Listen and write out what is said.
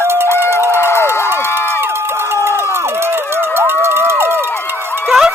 Go.